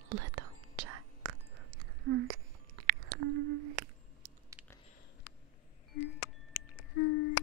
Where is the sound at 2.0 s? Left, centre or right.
Right.